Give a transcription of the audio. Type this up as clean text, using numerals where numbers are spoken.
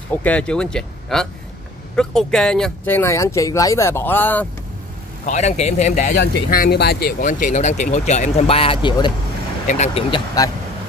Ok chưa anh chị? Đó, rất ok nha. Xe này anh chị lấy về bỏ khỏi đăng kiểm thì em để cho anh chị 23 triệu, còn anh chị nào đăng kiểm hỗ trợ em thêm 3 triệu đi, em đăng kiểm cho. Đây.